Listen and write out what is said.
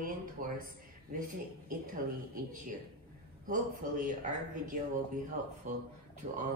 Tourists visit Italy each year. Hopefully, our video will be helpful to all.